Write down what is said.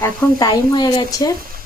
এখন টাইম হয়ে গেছে।